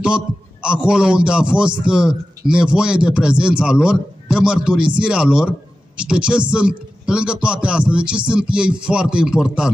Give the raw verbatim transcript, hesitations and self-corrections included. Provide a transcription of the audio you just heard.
Tot acolo unde a fost nevoie de prezența lor, de mărturisirea lor. Și de ce sunt, pe lângă toate astea, de ce sunt ei foarte importanți?